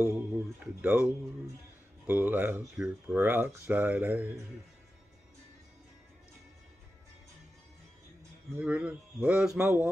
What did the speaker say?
Door to door, pull out your peroxide hair. There was my